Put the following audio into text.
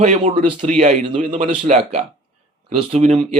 ഭയമുള്ളൊരു സ്ത്രീയായിരുന്നു എന്ന് മനസ്സിലാക്കാം. ക്രിസ്തുവിനും.